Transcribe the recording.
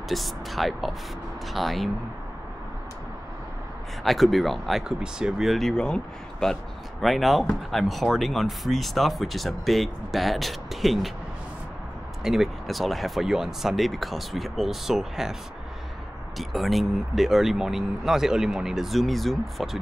This type of time. I could be wrong. I could be severely wrong, but right now I'm hoarding on free stuff, which is a big bad thing. Anyway, that's all I have for you on Sunday, because we also have the early morning, not say early morning, the Zoomy Zoom for today.